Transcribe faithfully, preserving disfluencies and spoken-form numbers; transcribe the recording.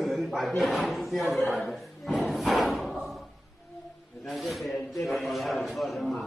人摆地是这样子摆的。你看这边这边也有个人嘛。